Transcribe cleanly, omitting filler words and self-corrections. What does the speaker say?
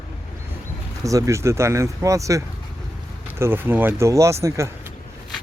За більш детальну інформацію телефонувати до власника.